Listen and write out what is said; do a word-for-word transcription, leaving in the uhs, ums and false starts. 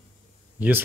Если